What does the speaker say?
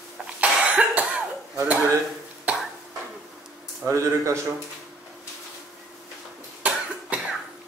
আরো জোরে, আরো জোরে কাশো।